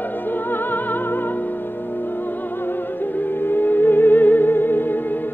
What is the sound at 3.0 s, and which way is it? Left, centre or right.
Music, left.